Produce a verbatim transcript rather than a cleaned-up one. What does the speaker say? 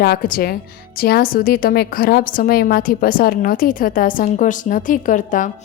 રાખજે. જ્યાં સુધી તમે ખરાબ સમયમાંથી પસાર નથી થતા, સંઘર્ષ નથી કરતા.